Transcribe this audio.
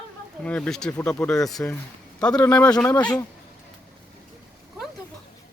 বৃষ্টির ফোঁটা পড়ে গেছে। তাদের নেমে আসো, নেমে আসো।